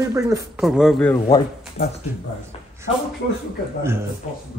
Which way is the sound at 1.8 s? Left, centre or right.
Left.